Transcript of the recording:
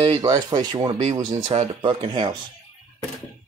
The last place you want to be was inside the fucking house.